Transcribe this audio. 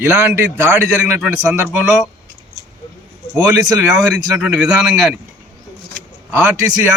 ఇలాంటి దాడి జరిగినటువంటి సందర్భంలో పోలీసులు వ్యవహరించినటువంటి విధానం కానీ, ఆర్టీసీ.